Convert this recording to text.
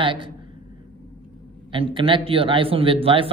And connect your iPhone with Wi-Fi.